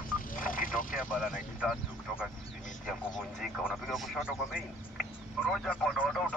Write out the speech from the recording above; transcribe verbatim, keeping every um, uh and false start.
Ukitokea Balanite tatu kutoka Kisimiti ya kuvunjika unapiga kushoto kwa main. Roger kwa dodo.